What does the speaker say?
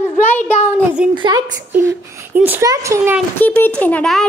Write down his instruction and keep it in a diary.